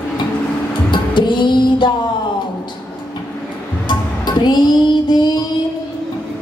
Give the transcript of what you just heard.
Breathe out. Breathe in.